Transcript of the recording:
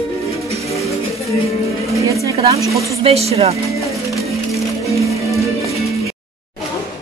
Fiyatı ne kadarmış? 35 lira.